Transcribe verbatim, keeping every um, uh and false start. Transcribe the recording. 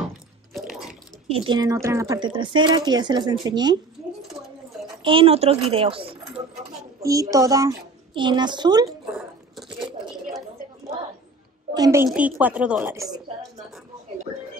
Y tienen otra en la parte trasera que ya se las enseñé en otros videos. Y toda en azul en veinticuatro dólares.